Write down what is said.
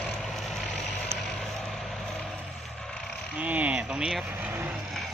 นี่ตรงนี้ครับ